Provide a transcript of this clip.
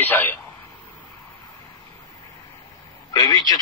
བཞག་ཡོད། བོད་པའི་སྤྱི།